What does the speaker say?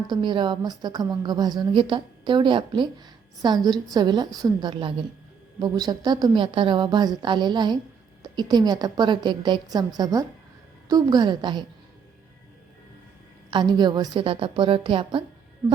तुम्ही रवा मस्त खमंग भाजून घेता तेवढी आपली सांजुरी चवीला सुंदर लागेल. बघू शकता तुम्ही, आता रवा भाजत आलेला आहे. इथे मी आता परत एकदा एक चमचाभर तूप घालत आहे आणि व्यवस्थित आता परत हे आपण.